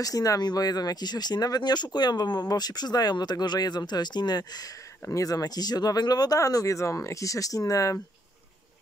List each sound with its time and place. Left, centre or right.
0.0 s speech: left